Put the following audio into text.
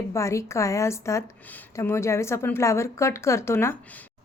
बारीक काळ्या असतात, त्यामुळे ज्यावेळेस आपण फ्लावर कट करतो ना.